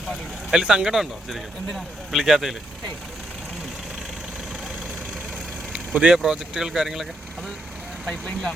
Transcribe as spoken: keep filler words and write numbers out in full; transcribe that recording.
അതിൽ സങ്കടമുണ്ടോ ശരിക്കും? എന്തിനാ? വിളിക്കാത്തതിൽ? ഏയ്. പുതിയ പ്രോജക്റ്റുകൾ കാര്യങ്ങളൊക്കെ? അത് പൈപ്പ് ലൈനിലാണ്.